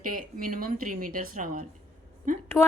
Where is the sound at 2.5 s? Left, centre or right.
Centre.